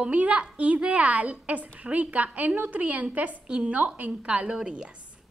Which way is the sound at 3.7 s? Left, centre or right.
Right.